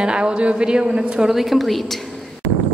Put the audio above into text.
And I will do a video when it's totally complete.